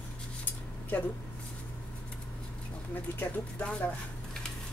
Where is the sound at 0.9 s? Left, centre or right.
Left.